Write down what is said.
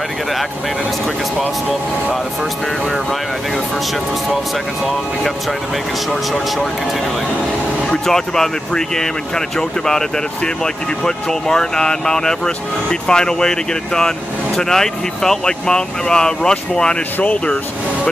To get it acclimated as quick as possible. The first period we were running, I think the first shift was 12 seconds long. We kept trying to make it short, short, short continually. We talked about in the pregame and kind of joked about it that it seemed like if you put Joel Martin on Mount Everest, he'd find a way to get it done. Tonight, he felt like Mount Rushmore on his shoulders, but